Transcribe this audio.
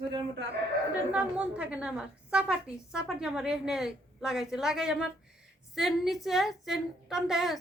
ওটার নাম মন থাকে না আমার। চাপাটি চাপাটি আমার এখানে লাগাইছে, লাগাই আমার চেন নিচে চেন টান দেয়।